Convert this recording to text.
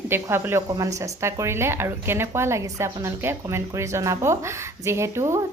দেখুৱাবলৈ অকণমান চেষ্টা কৰিলে আৰু কেনেকুৱা লাগিছে আপোনালোকে কমেণ্ট কৰি জনাব, যিহেতু।